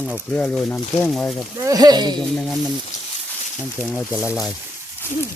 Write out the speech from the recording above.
เอาเกลือโรยน้ำแข็งไว้ครับท่านผู้ชมไม่งั้นมัน น้ำแข็งเราจะละลาย